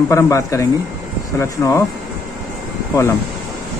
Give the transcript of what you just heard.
पर हम बात करेंगे selection of column.